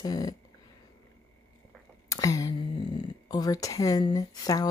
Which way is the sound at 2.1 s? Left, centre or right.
Centre.